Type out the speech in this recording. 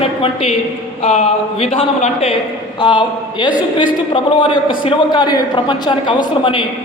విధానములు అంటే యేసుక్రీస్తు ప్రభుల వారి యొక్క శిలువ కార్యం ఈ ప్రపంచానికి అవసరమని.